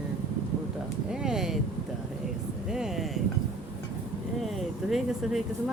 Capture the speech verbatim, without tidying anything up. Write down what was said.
উল্টা, এই তো হয়ে গেছে, এই এই তো হয়ে গেছে, হয়ে গেছে।